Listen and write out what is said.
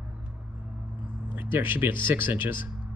Right there, it should be at 6 inches.